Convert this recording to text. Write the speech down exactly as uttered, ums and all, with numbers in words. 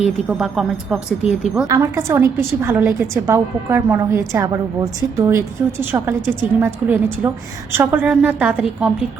দিয়ে দিব বা কমেন্টস বক্সে দিয়ে দিব। আমার কাছে অনেক বেশি ভালো লেগেছে বা উপকার মনে হয়েছে, আবারও বলছি। তো এদিকে হচ্ছে সকালে যে চিংড়ি মাছগুলো এনেছিল, সকল রান্না তাড়াতাড়ি কমপ্লিট।